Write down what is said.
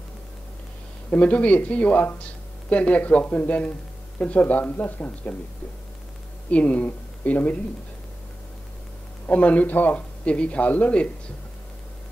Ja, men då vet vi ju att den där kroppen, den förvandlas ganska mycket inom ett liv. Om man nu tar det vi kallar ett